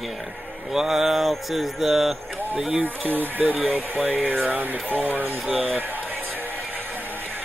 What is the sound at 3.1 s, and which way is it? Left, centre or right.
Speech, right.